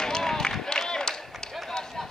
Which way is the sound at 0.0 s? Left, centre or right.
Centre.